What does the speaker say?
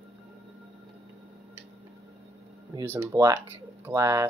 I'm using black glass.